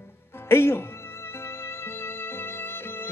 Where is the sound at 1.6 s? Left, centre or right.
Left.